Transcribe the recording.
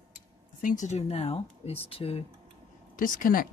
The thing to do now is to disconnect